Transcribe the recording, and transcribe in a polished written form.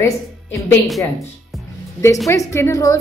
Vez en 20 años. Después, ¿quién es Rodolfo?